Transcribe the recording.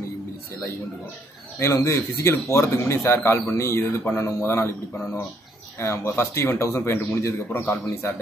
முடிஞ்சிச்சு எல்லா ஈவெண்ட்டுக்கும். மேலும் வந்து ஃபிசிக்கலுக்கு போகிறதுக்கு முன்னாடி சார் கால் பண்ணி இது இது பண்ணணும், முதல் நாள் இப்படி பண்ணணும், ஃபஸ்ட் ஈவெண்ட் 1500 முடிஞ்சதுக்கப்புறம் கால் பண்ணி சார்.